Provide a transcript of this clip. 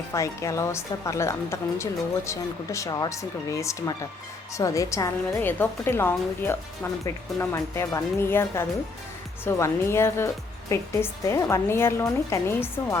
5K అలా వస్తే పర్లేదు. అంతకుమించి లో వచ్చాయనుకుంటే షార్ట్స్ ఇంకా వేస్ట్ అన్నమాట. సో అదే ఛానల్ మీద ఏదో ఒకటి లాంగ్ వీడియో మనం పెట్టుకున్నామంటే 1 ఇయర్ కాదు, సో 1 ఇయర్ పెట్టేస్తే 1 ఇయర్లోనే కనీసం.